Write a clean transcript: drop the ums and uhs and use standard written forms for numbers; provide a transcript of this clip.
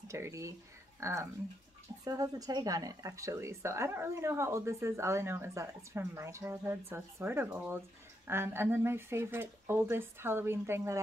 Dirty. It still has a tag on it, actually, so I don't really know how old this is. All I know is that it's from my childhood, so it's sort of old. And then my favorite oldest Halloween thing that I